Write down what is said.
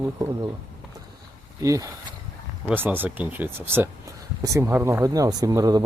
Виходило. І весна закінчується. Все. Усім гарного дня, усім миру добра.